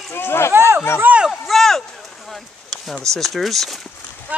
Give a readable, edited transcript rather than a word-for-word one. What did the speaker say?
Rope, rope, rope! Now the sisters.